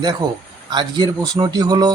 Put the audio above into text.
দেখো, আজকের প্রশ্নটি হলো,